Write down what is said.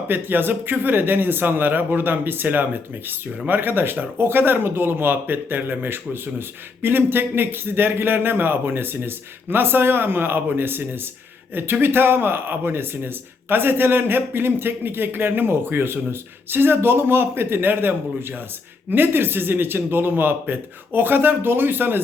Muhabbet yazıp küfür eden insanlara buradan bir selam etmek istiyorum. Arkadaşlar, o kadar mı dolu muhabbetlerle meşgulsünüz? Bilim teknik dergilerine mi abonesiniz? NASA'ya mı abonesiniz? TÜBİTAK'a mı abonesiniz? Gazetelerin hep bilim teknik eklerini mi okuyorsunuz? Size dolu muhabbeti nereden bulacağız? Nedir sizin için dolu muhabbet? O kadar doluysanız